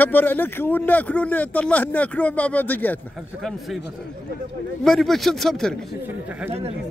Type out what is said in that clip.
كبر عليك وناكلوا اللي عطى الله ناكلوه مع بعضياتنا. حبسك نصيبه. ماني باش نصبت لك. شريت حاجة.